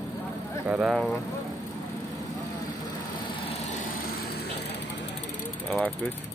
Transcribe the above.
Sekarang Pak Agus.